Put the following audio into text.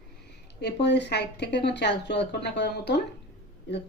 এরপর এই সাইড থেকে এখন চরকোনা করার মতন।